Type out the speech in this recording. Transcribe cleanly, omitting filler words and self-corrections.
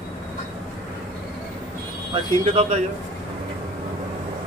ভাই, সিমটে দাও তাই।